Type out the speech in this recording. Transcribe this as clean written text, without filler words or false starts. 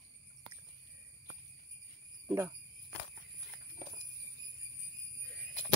ഉണ്ടോ?